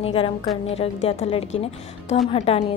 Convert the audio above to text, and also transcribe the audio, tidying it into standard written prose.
गरम करने रख दिया था लड़की ने, तो हम हटाने।